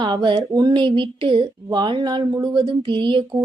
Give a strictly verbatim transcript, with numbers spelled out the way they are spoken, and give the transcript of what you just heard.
அவர் உன்னை விட்டு வாழ்நாள் முழுவதும் பிரியக்கூ.